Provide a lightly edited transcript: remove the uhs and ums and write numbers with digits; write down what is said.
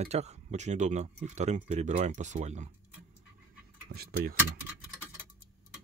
Натяг, очень удобно. И вторым перебираем по сувальному. Значит, поехали.